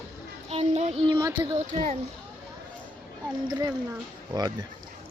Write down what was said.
No i nie ma tego ten drewna. Ładnie.